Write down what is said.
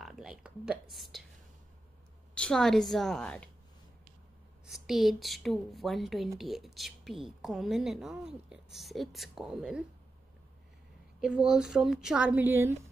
Like best. Charizard. Stage 2, 120 HP. Common, you know? Yes, it's common. Evolves from Charmeleon.